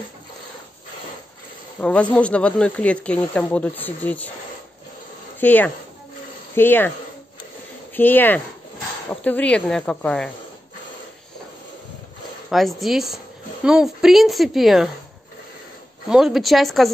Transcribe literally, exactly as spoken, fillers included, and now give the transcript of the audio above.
Возможно, в одной клетке они там будут сидеть. Фея! Фея! Фея! Ах ты вредная какая. А здесь, ну, в принципе, может быть, часть козлов.